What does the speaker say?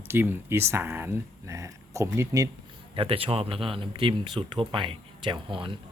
จิ้มอีสานนะฮะขมนิดๆแล้วแต่ชอบแล้วก็น้ำจิ้มสูตรทั่วไปแจ่วฮ้อน